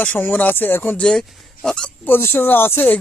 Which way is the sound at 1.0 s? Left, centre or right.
Centre.